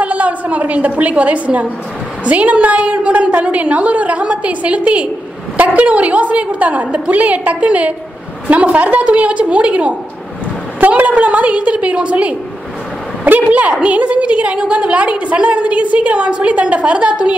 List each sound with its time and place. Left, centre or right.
0.0 s a woman's voice: right